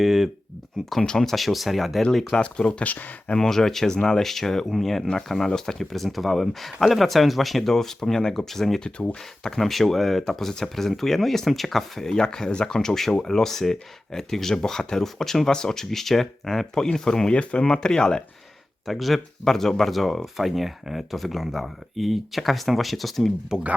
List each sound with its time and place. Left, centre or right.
0.0 s speech: centre
1.0 s speech: centre
2.3 s speech: centre
2.6 s speech: left
3.3 s speech: centre
18.9 s speech: centre
23.5 s speech: centre